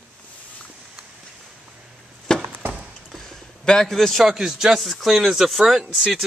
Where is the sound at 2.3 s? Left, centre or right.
Centre.